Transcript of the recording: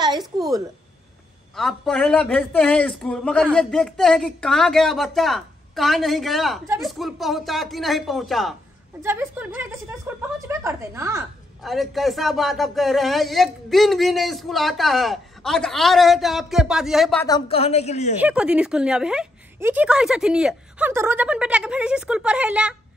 School. आप पढ़े ला भेजते हैं स्कूल, मगर ये देखते हैं कि कहाँ गया बच्चा, कहाँ नहीं गया, स्कूल पहुँचा कि नहीं पहुँचा। जब स्कूल भेज दै छी तऽ स्कूल पहुँचबे करते ना। अरे कैसा बात आप कह रहे हैं, एक दिन भी नहीं स्कूल आता है। आज आ रहे थे आपके पास यही बात हम कहने के लिए। एको दिन स्कूल नहीं आवे है? ई की कहै छथिन ये? हम तो रोज अपन बेटा के भेजै छी स्कूल पढ़ै ला।